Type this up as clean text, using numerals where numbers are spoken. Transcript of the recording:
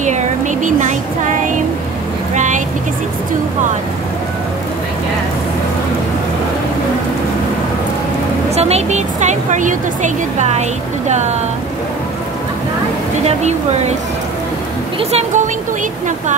Here, maybe nighttime, right? Because it's too hot. I guess. So maybe it's time for you to say goodbye to the viewers. Because I'm going to eat na pa.